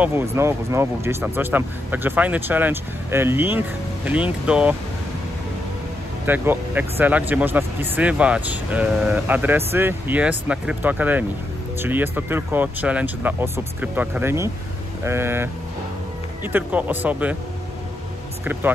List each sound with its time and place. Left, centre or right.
0.0 s speech: centre
6.2 s speech: centre
16.5 s speech: centre
18.4 s speech: centre